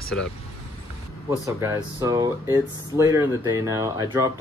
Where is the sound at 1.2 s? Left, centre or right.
Centre.